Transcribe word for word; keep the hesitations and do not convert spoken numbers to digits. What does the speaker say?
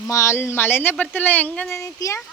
ಅಲ್ಲಿ ಮಳೆನೇ ಬರ್ತಿಲ್ಲ, ಹೆಂಗ ನೆನೀತೀಯ?